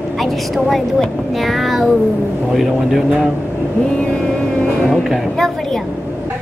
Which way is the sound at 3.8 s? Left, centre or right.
Centre.